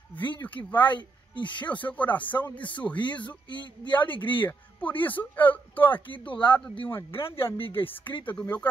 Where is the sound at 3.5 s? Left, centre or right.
Left.